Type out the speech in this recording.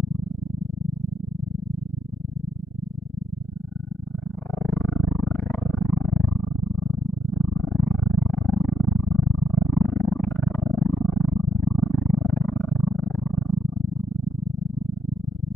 (no speech)